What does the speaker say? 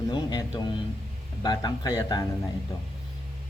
Nung etong batang Cayetano na ito.